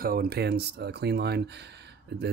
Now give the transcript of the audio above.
And Pan's Cleanline.